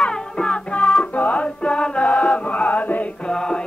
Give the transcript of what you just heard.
Assalaamu calayka.